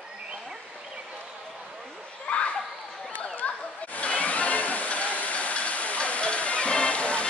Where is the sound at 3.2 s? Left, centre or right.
Left.